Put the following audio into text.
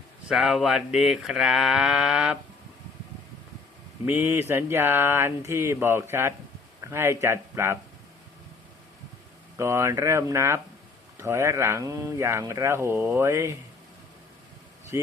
สวัสดีครับ มีสัญญาณที่บอกชัดให้จัดปรับ ก่อนเริ่มนับถอยหลังอย่างระโหย